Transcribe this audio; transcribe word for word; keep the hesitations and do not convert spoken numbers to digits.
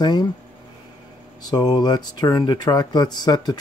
Same. So let's turn the track, let's set the